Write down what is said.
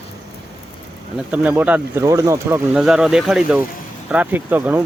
અને તમને બોટાદ રોડનો થોડોક નજારો દેખાડી દઉં. ટ્રાફિક તો ઘણું.